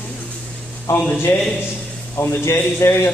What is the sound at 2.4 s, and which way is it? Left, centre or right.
Speech, left.